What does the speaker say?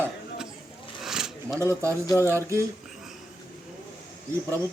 మండల తహసీల్దార్ గారికి ఈ ప్రభుత్వ.